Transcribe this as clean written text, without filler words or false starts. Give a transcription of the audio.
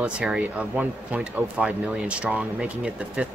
Military of 1.05 million strong, making it the fifth